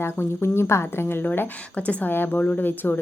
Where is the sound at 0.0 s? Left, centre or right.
Left.